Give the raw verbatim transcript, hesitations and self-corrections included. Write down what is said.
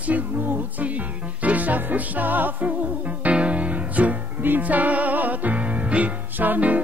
Rotsy sy safosafo. Tsondinjato ny trano.